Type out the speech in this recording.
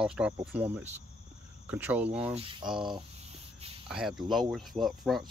Allstar Performance control arms. I have the lowers for up front.